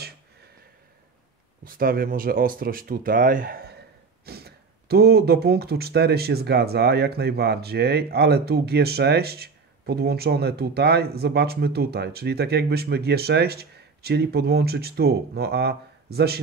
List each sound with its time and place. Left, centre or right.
1.6 s speech: right